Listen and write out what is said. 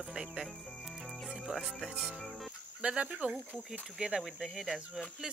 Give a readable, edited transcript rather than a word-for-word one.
Like that. Simple as that. But there are people who cook it together with the head as well. Please.